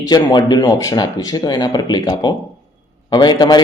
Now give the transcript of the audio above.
Teacher મોડ્યુલનું option આપ્યું છે, તો એના પર ક્લિક આપો. હવે અહીં તમારી